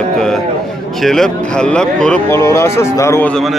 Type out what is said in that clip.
Kelib tanlab ko'rib olaverasiz. Darvoza mana.